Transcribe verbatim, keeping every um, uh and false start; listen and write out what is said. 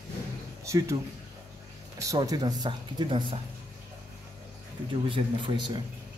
Surtout, sortez dans ça, quittez dans ça. Que Dieu vous aide, mes frères et sœurs.